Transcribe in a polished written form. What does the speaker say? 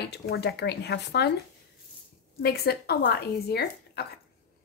Or decorate and have fun. Makes it a lot easier. Okay.